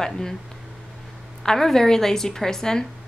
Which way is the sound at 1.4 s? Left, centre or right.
Centre.